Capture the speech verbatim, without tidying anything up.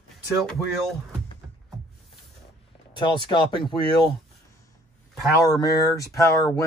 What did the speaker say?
Tilt wheel, telescoping wheel, power mirrors, power windows.